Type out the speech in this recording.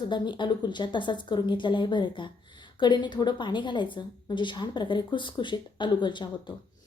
सुद्धा मी आलू कुलचा तसाच करून घेतलेला आहे बरं का. कडेने थोडं पाणी घालायचं म्हणजे छान प्रकारे खुसखुशीत आलू कुलचा होतो.